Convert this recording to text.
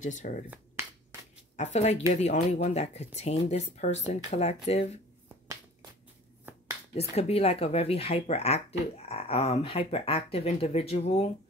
Just heard. I feel like you're the only one that could tame this person, collective. This could be like a very hyperactive individual.